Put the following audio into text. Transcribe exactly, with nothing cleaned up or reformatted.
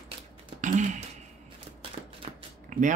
Now.